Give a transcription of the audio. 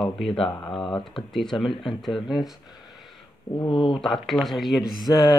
بضاعة تقديتها من الإنترنت وتعطلت عليا بزاف.